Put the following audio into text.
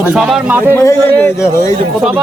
সবার মাঠে।